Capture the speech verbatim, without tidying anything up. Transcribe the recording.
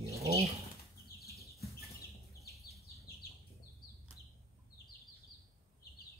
Yellow.